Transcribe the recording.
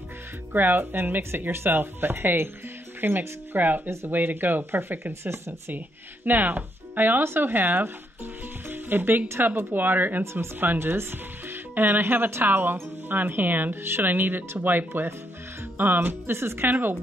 grout and mix it yourself, but hey, premixed grout is the way to go. Perfect consistency. Now, I also have a big tub of water and some sponges, and I have a towel on hand should I need it to wipe with. This is kind of a